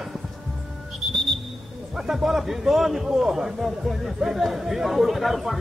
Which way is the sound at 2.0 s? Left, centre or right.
Centre.